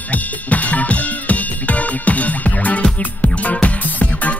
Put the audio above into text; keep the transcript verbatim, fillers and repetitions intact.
(no speech)